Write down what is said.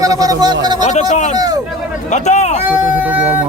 কতক্ষণ কত? ছোট ছোট বোয়াল।